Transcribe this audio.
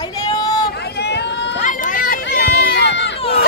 Dai Leo! Dai Leo! Dai Leonardo!